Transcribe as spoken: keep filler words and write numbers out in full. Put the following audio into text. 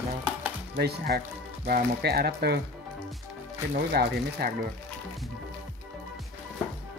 Dây sạc và một cái adapter kết nối vào thì mới sạc được.